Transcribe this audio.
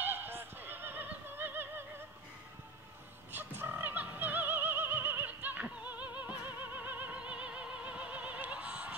Che tremano d'amore.